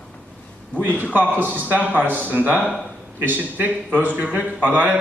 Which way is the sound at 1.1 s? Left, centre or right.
Right.